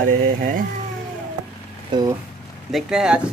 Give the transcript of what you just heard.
रहे हैं, तो देखते हैं आज।